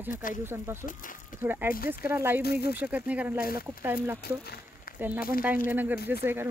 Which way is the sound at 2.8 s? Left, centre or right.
Right.